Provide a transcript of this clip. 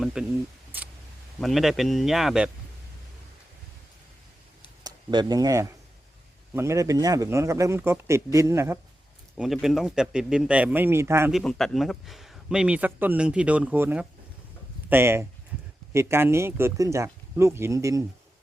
มันไม่ได้เป็นหญ้าแบบยังไงอ่ะ มันไม่ได้เป็นหญ้าแบบนั้นครับ แล้วมันก็ติดดินนะครับ ผมจะเป็นต้องตัดติดดินแต่ไม่มีทางที่ผมตัดนะครับ ไม่มีสักต้นหนึ่งที่โดนโคลนนะครับ แต่ เหตุการณ์นี้เกิดขึ้นจากลูกหินดิน